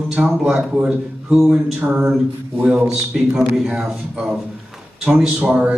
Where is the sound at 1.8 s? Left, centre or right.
Right.